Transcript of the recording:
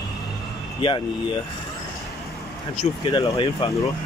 يعني هنشوف كده لو هينفع نروح.